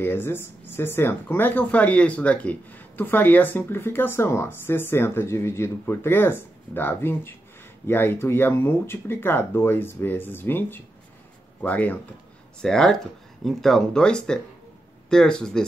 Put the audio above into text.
Vezes 60. Como é que eu faria isso daqui? Tu faria a simplificação, ó. 60 dividido por 3 dá 20. E aí tu ia multiplicar 2 vezes 20, 40, certo? Então, 2 terços de